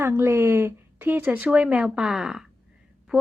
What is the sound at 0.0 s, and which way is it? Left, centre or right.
Speech, right.